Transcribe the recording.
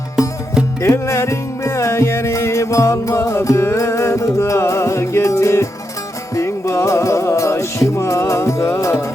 Ellerin beğenip almadığını da getirdin başıma da.